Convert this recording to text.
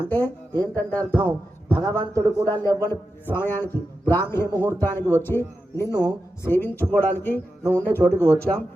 అంటే ఏంటంటే అర్థం, భగవంతుడు కూడా లేవని సమయానికి బ్రాహ్మీ ముహూర్తానికి వచ్చి నిన్ను సేవించుకోవడానికి నువ్వు ఉండే చోటుకు వచ్చాం.